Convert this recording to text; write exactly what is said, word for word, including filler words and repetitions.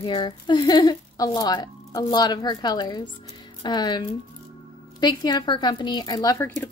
Here. A lot. A lot of her colors. Um, big fan of her company. I love her cuticle.